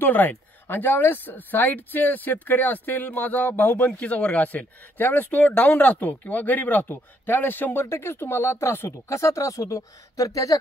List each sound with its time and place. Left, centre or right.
0.0 s speech: left